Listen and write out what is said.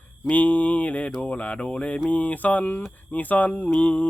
มีเรโดลาโดเรมีซอนมีซอนมี